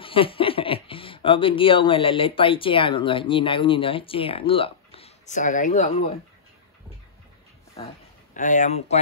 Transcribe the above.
Ở bên kia ông này lại lấy tay che mọi người, nhìn này có nhìn thấy che ngượng, xả gáy ngượng luôn. Đây, em quay.